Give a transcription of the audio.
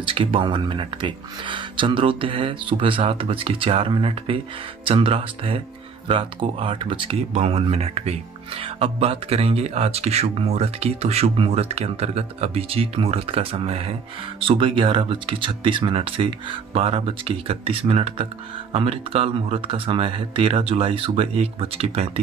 बज के 52 मिनट पे। चंद्रोदय है सुबह 7:04 पे। चंद्रास्त है रात को 8:52 पे। अब बात करेंगे आज के शुभ मुहूर्त की। तो शुभ मुहूर्त के अंतर्गत अभिजीत मुहूर्त का समय है सुबह 11:36 से 12:31 तक। अमृतकाल मुहूर्त का समय है 13 जुलाई सुबह 1:35।